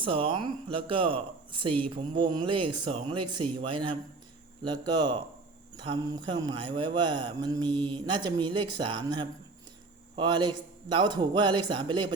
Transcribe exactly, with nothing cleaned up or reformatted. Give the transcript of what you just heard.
สองแล้วก็ สี่ ผมวงเลข สอง เลข สี่ ไว้นะครับ แล้วก็ทำเครื่องหมายไว้ว่ามันมีน่าจะมีเลข สาม นะครับ เพราะว่าเลขเดาถูกว่าเลข สาม เป็นเลข